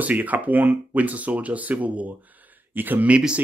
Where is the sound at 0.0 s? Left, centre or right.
Right.